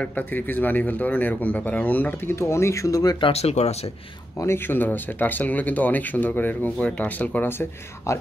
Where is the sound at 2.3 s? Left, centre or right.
Left.